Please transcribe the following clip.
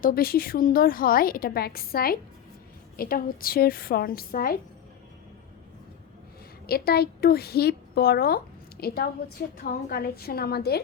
বেশি সুন্দর হয়। এটা ব্যাক সাইড, এটা হচ্ছে ফ্রন্ট সাইড। এটা একটু হিপ বড়, এটাও হচ্ছে থং কালেকশন আমাদের।